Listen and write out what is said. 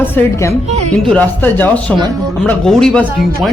Side camp, কিন্তু রাস্তায় যাওয়ার সময় আমরা গৌরীবাস ভিউ পয়েন্ট।